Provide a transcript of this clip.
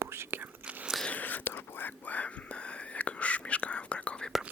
Buzikiem. To już było, jak już mieszkałem w Krakowie, prawda?